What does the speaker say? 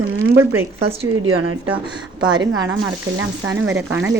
Simple breakfast video ആണ് കേട്ടോ. അപ്പോൾ ആരും കാണാൻ മറക്കില്ല, അവസാനം വരെ കാണാം.